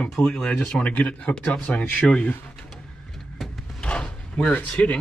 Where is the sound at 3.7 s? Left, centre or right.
Left.